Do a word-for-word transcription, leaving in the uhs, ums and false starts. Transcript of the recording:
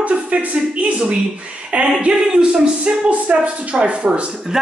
To fix it easily and giving you some simple steps to try first.